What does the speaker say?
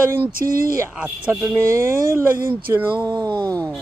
అచ్చటనే లయించెను.